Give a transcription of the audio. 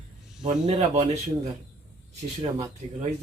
বন্যেরা বনে সুন্দর, শিশুরা মাতৃকুল। ওই।